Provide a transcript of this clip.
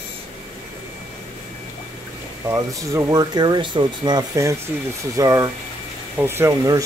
This is a work area, so it's not fancy. This is our wholesale nursery.